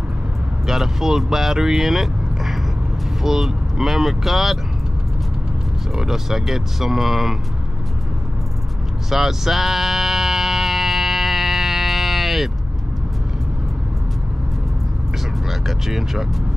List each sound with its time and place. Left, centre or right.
0.7 s speech: centre
5.9 s speech: centre
9.1 s a sound: centre
15.6 s speech: centre